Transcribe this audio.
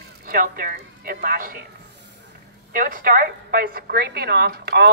Shelter, and Last Chance. They would start by scraping off all